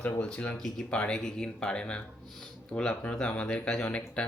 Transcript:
বলছিলাম কী কী পারে কী কী পারে না, তো বললো আপনারা তো আমাদের কাজ অনেকটা।